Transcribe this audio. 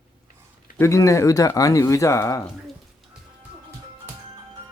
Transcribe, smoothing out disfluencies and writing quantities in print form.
여기 있네, 의자. 아니, 의자.